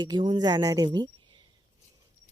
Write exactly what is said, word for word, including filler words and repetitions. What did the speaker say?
घेऊन जाणार आहे मी.